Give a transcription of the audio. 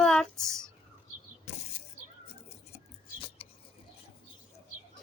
Havertz.